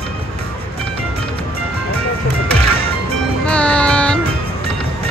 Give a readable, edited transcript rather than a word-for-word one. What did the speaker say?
Man.